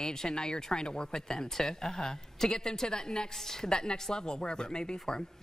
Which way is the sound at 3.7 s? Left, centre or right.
Left.